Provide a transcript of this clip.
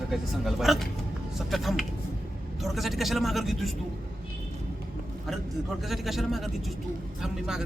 काय ते सांगायला पाहिजे. सत्या थांब, थोडक्यासाठी कशाला माघार घेतोस तू? अरे थोडक्यासाठी कशाला माघार घेतोस तू? थांब, मी माघार.